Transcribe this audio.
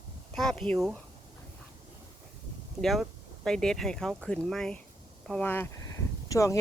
ทาผิว เดี๋ยวไปเด็ดให้เขาขึ้นใหม่ เพราะว่าช่วง